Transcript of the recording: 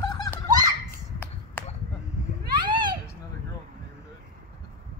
What? Ready? There's another girl in the neighborhood.